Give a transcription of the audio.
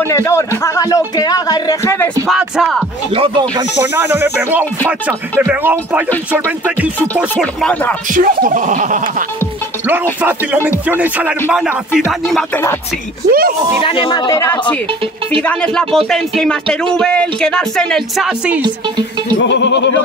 Ponedor, haga lo que haga, RG despacha. Loco, Cantonano le pegó a un facha, le pegó a un payo insolvente que insultó a su hermana. Lo hago fácil, lo menciones a la hermana, Zidane y Materazzi. Zidane y Materazzi. Zidane es la potencia y Master V el quedarse en el chasis.